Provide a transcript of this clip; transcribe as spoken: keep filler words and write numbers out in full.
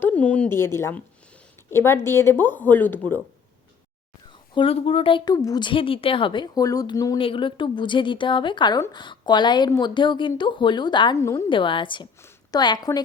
নুন দিয়ে দিলাম। এবার দিয়ে দেব হলুদ গুঁড়ো। হলুদ গুঁড়োটা একটু বুঝে দিতে হবে, হলুদ নুন এগুলো একটু বুঝে দিতে হবে, কারণ কলাইয়ের মধ্যেও কিন্তু হলুদ আর নুন দেওয়া আছে। তো এখন।